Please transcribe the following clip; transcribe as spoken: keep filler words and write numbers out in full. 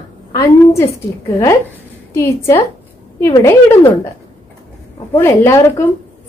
അഞ്ച് സ്റ്റിക്കുകൾ ടീച്ചർ ഇവിടെ ഇടുന്നുണ്ട്. അപ്പോൾ എല്ലാവർക്കും